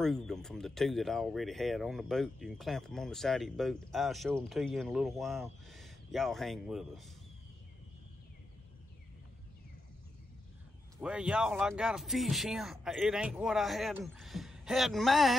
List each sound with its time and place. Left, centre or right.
0.0 s speech: centre
11.0 s speech: centre